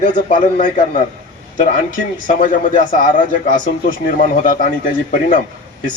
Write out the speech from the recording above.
कायद्याचं पालन नाही करणार तर आणखीन समाजामध्ये असा अराजक असंतोष निर्माण होतात आणि त्याचे परिणाम हे.